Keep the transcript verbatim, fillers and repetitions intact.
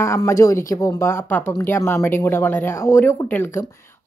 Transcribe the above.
അമ്മ ജോലിക്ക് പോകുമ്പോൾ അപ്പാപ്പന്റെ അമ്മാമ്മയുടെയും കൂടെ വളരെ ഓരോ കുട്ടികൾക്കും.